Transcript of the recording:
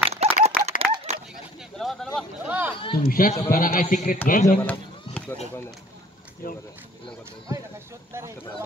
Two shots para kay Secret Weapon.